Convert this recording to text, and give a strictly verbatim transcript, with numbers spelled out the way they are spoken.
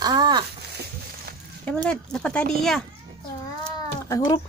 A. Coba lihat, dapat hadiah. Wow. Huruf.